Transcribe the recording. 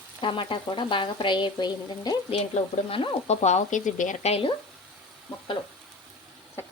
టమాటా కూడా బాగా ఫ్రై అయిపోయిందండి. దీంట్లో ఇప్పుడు మనం ఒక పావు కేజీ బీరకాయలు ముక్కలు.